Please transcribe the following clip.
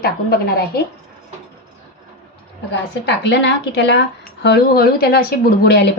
टाकून बघणार आहे. बघा, असं टाकलं ना की त्याला हळूहळू त्याला असे बुडबुडे आले.